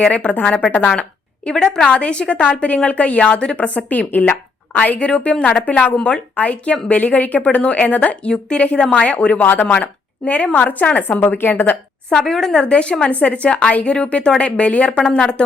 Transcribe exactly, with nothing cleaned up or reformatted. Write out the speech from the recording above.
ഏറെ പ്രധാനപ്പെട്ടതാണ്. ഇവിടെ പ്രാദേശിക താൽപര്യങ്ങൾക്ക് യാതൊരു പ്രസക്തിയും ഇല്ല. ഐകരൂപ്യം നടപ്പിലാകുമ്പോൾ ഐക്യം ബലികഴിക്കപ്പെടുന്നു എന്നത് യുക്തിരഹിതമായ ഒരു വാദമാണ്. നേരെ മറിച്ചാണ് സംഭവിക്കേണ്ടത്. സഭയുടെ നിർദ്ദേശമനുസരിച്ച് ഐകരൂപ്യത്തോടെ ബലിയർപ്പണം നടത്തും.